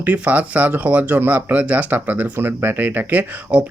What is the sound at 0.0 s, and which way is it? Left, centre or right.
Speech, right.